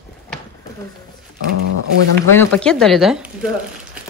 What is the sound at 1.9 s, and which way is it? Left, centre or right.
Speech, right.